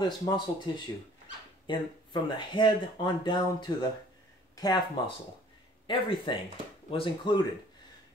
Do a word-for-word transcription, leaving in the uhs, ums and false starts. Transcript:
This muscle tissue in from the head on down to the calf muscle, everything was included.